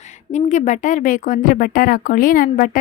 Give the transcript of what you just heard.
ನಿಮಗೆ ಬಟರ್ ಬೇಕು ಅಂದರೆ ಬಟರ್ ಹಾಕ್ಕೊಳ್ಳಿ. ನಾನು ಬಟರ್.